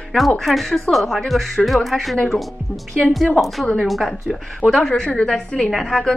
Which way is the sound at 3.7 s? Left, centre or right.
Centre.